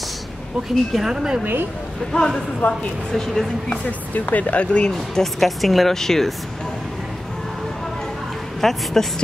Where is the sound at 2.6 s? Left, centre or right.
Left.